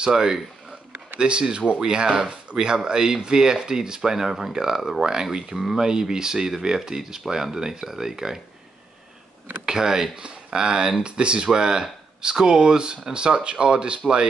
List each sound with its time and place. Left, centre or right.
0.0 s speech: right
1.1 s speech: right; by 5.0 s centre
5.0 s speech: right
9.7 s speech: right